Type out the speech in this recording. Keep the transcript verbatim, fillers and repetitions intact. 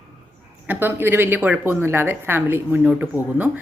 അപ്പം ഇവർ വലിയ കുഴപ്പമൊന്നുമില്ലാതെ ഫാമിലി മുന്നോട്ട് പോകുന്നു.